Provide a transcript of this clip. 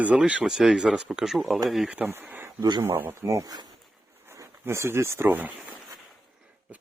Залишилось, я їх зараз покажу, але їх там дуже мало, тому не судіть строго.